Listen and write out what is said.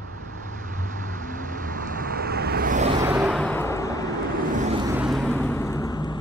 (no speech)